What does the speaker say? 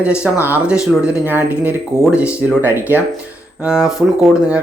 Just നമ്മൾ RJ എടുത്തിട്ട് ഞാൻ അടിക്കുന്ന ഒരു കോഡ് ജസ്റ്റ് ഇതിലോട്ട് അടിക്കുക. ഫുൾ കോഡ് നിങ്ങൾ.